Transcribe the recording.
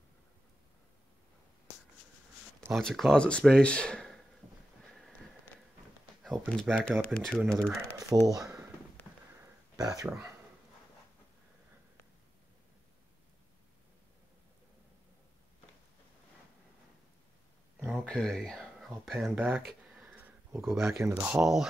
Lots of closet space. Opens back up into another full bathroom. Okay, I'll pan back. We'll go back into the hall.